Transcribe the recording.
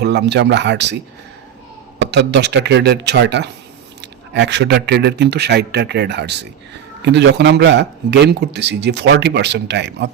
ধরলাম যে আমরা হারছি, অর্থাৎ 10টা ট্রেডের 6টা, 100টা ট্রেডের কিন্তু 60টা ট্রেড হারছি। কিন্তু যখন আমরা গেইন করতেছি যে 40% টাইম,